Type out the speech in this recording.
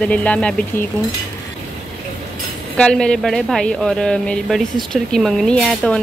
अल्हम्दुलिल्लाह मैं भी ठीक हूँ। कल मेरे बड़े भाई और मेरी बड़ी सिस्टर की मंगनी है, तो।